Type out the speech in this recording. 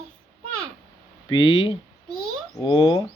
P O.